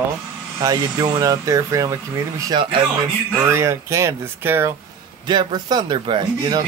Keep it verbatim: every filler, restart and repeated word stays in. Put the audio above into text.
How you doing out there, family community? Michelle Edmonds, Maria, Candace, Carol, Deborah Thunderbay. You know,